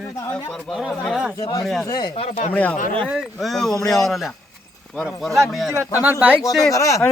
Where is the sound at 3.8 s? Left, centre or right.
Left.